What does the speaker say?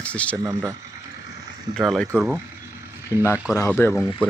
সিস্টেমে আমরা ঢালাই করব, নাক করা হবে এবং উপরে।